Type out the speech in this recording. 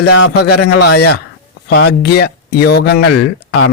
ലാഭകരങ്ങളായ ഭാഗ്യ യോഗങ്ങൾ ആണ്.